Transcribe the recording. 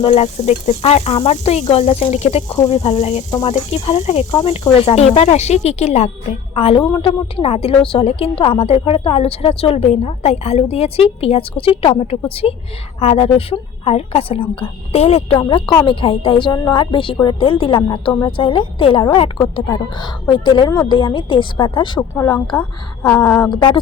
লাগছে দেখতে। আর আমার তো এই গলদা চিংড়ি খেতে খুবই ভালো লাগে, তোমাদের কি ভালো লাগে কমেন্ট করে জানিও। এবার আসি কি কি লাগবে। আলু মোটামুটি না দিলেও চলে, কিন্তু আমাদের ঘরে তো আলু ছাড়া চলবেই না, তাই আলু দিয়েছি, পেঁয়াজ কুচি, টমেটো কুচি, আদা রসুন আর কাঁচা লঙ্কা। তেল একটু আমরা কমই খাই, তাই জন্য আর বেশি করে তেল দিলাম না। তোমরা চাইলে তেল আরও অ্যাড করতে পারো। ওই তেলের মধ্যেই আমি তেজপাতা, শুকনো লঙ্কা, দারুচিনি।